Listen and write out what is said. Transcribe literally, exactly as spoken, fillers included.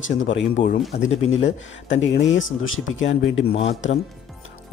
എന്ന് പറയുമ്പോഴും അതിന്റെ പിന്നിൽ തന്റെ ഇണയെ സന്തോഷിപ്പിക്കാൻ വേണ്ടി മാത്രം.